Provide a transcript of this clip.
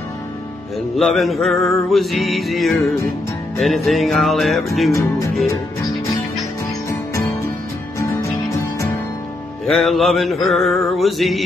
And loving her was easier than anything I'll ever do again. Yeah, loving her was easier.